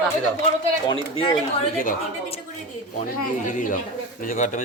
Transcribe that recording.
পনির দিয়ে ওই দিয়ে দাও, পনির দিয়ে ইয়ে দিয়ে দাও নিজে।